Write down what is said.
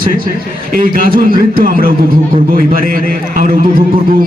এই গাজন নৃত্য আমরা উপভোগ করব। এবারে আমরা উপভোগ করব।